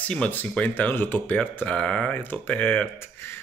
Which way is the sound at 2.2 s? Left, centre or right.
Left.